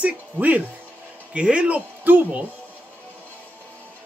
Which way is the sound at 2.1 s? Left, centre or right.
Right.